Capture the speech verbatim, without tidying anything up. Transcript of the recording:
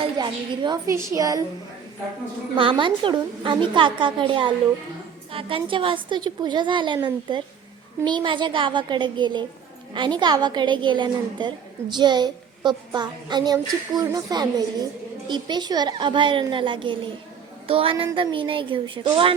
Janvi Girve official. मामांकडून आम्ही काकाकडे आलो. काकांच्या वास्तूची पूजा झाल्यानंतर मी माझ्या गावाकडे गेले आणि गावाकडे गेल्यानंतर जय, पप्पा आणि आमची पूर्ण फॅमिली टिपेश्वर अभयारण्याला गेले. तो आनंद मी नाही घेऊ शकत. तो.